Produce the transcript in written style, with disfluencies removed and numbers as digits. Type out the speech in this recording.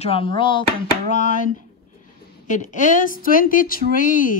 Drum roll, tantaran. It is 23.